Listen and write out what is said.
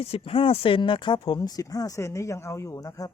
15 เซนนะครับผม 15 เซนนี้ยังเอาอยู่นะครับ